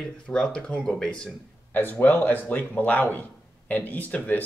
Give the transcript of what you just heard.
Throughout the Congo Basin, as well as Lake Malawi, and east of this.